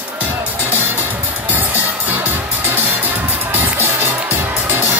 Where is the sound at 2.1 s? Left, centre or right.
Right.